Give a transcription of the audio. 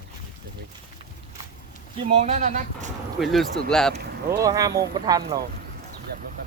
กี่โมงนั่นน่ะนะ วัยรุ่นสุกลาบ โอ้5 โมงก็ทันหรอก